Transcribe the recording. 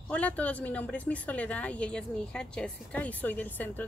Hola a todos, mi nombre es Mi Soledad y ella es mi hija Jessica y soy del Centro.